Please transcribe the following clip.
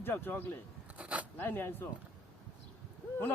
যাও চকলে লাইনে আইছো।